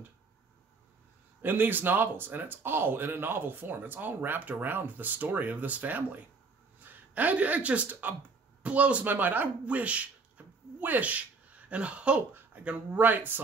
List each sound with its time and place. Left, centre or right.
1.4 s speech: right
12.4 s speech: right